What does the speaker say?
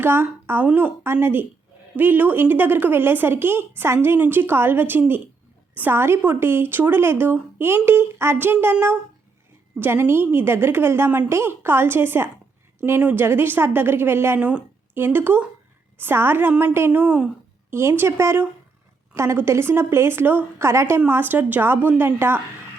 అవును అన్నది. వీళ్ళు ఇంటి దగ్గరకు వెళ్ళేసరికి సంజయ్ నుంచి కాల్ వచ్చింది. సారీ పొట్టి, చూడలేదు. ఏంటి అర్జెంట్ అన్నావు? జనని నీ దగ్గరికి వెళ్దామంటే కాల్ చేశా. నేను జగదీష్ సార్ దగ్గరికి వెళ్ళాను. ఎందుకు? సార్ రమ్మంటేను. ఏం చెప్పారు? తనకు తెలిసిన ప్లేస్లో karate master job ఉందంట.